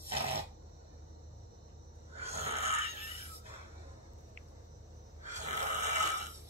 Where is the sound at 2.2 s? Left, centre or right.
Centre.